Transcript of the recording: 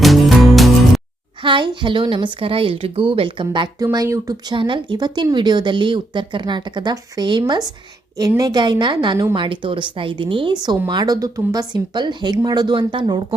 Hi, hello, ನಮಸ್ಕಾರ ಎಲ್ರಿಗೂ. Welcome back to my YouTube channel. ಇವತ್ತಿನ ವಿಡಿಯೋದಲ್ಲಿ ಉತ್ತರ ಕರ್ನಾಟಕದ ಫೇಮಸ್ ಎಣ್ಣೆಗಾಯಿನ ನಾನು ಮಾಡಿ ತೋರಿಸ್ತಾ ಇದ್ದೀನಿ. ಸೊ ಮಾಡೋದು ತುಂಬ ಸಿಂಪಲ್. ಹೇಗೆ ಮಾಡೋದು ಅಂತ ನೋಡ್ಕೊಂಡು.